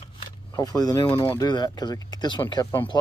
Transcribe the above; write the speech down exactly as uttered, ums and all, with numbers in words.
Hopefully the new one won't do that, 'cause this one kept unplugging.